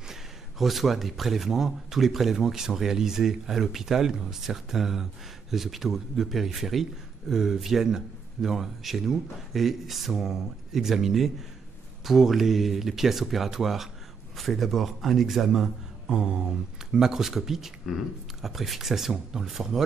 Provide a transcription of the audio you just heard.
Reçoit des prélèvements, tous les prélèvements qui sont réalisés à l'hôpital, dans certains hôpitaux de périphérie, viennent chez nous et sont examinés. Pour les pièces opératoires, on fait d'abord un examen en macroscopique, après fixation dans le formol.